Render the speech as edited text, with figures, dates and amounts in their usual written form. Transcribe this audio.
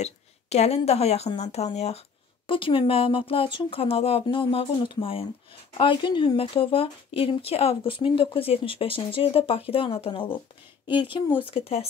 Gəlin daha yaxından tanıyaq. Bu kimi məlumatlar üçün kanala abunə olmağı unutmayın. Aygün Hümmətova 22 avqust 1975-ci ildə Bakıda anadan olub. İlkin musiqi təhsilini